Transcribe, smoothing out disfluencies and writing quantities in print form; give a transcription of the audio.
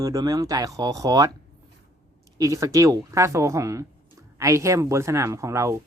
อโดยไม่ต้องจ่าย call cost อีก skill ถ้า soul ของ item บนสนามของเรา